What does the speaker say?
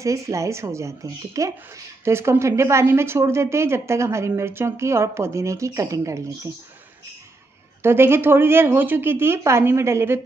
से स्लाइस हो जाते हैं, ठीक है। तो इसको हम ठंडे पानी में छोड़ देते हैं जब तक हमारी मिर्चों की और पुदीने की कटिंग कर लेते हैं। तो देखिए थोड़ी देर हो चुकी थी पानी में डले हुए।